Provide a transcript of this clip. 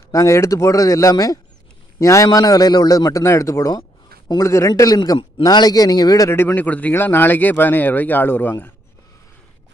நாங்கள் எடுத்து போடுறது எல்லாமே நியாயமான விலையில் உள்ளது மட்டும்தான் எடுத்து போடுவோம். உங்களுக்கு ரெண்டல் இன்கம் நாளைக்கே நீங்கள் வீடை ரெடி பண்ணி கொடுத்துட்டீங்களா, நாளைக்கே 15,000 ரூபாய்க்கு ஆள் வருவாங்க.